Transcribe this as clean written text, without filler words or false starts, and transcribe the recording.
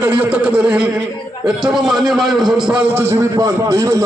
കഴിയത്തക്ക നിലയിൽ ഏറ്റവും മാന്യമായ ഒരു സംസ്ഥാനത്ത് ജീവിപ്പാൻ ദൈവം.